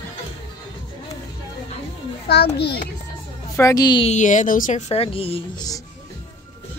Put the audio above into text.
Froggy. Froggy, yeah, those are froggies.